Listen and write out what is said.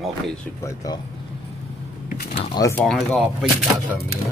我屋企雪櫃多。我放喺嗰個冰格上面。